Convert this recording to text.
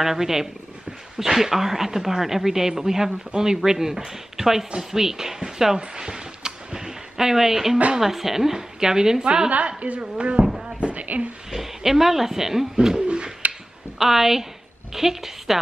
Every day, which we are at the barn every day, but we have only ridden twice this week. So anyway, in my lesson, Gabby didn't see. Wow, that is a really bad stain. In my lesson, I kicked Stella.